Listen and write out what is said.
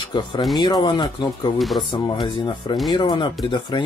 Хромирована, кнопка выброса магазина хромирована, предохранитель.